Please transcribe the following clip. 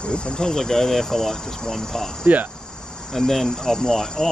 Sometimes I go there for like just one putt. Yeah. And then I'm like, oh,